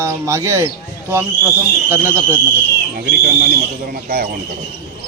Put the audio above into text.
मागे आहे तो आम्ही प्रथम करण्याचा प्रयत्न करतो. नागरिकांना आणि मतदारांना काय आव्हान कराल?